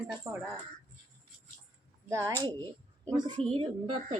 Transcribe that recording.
ಕೊಡ ದಾಯಿ ಇಂಕ್ ಸೀರೆ ಉಂಡತ್ತ.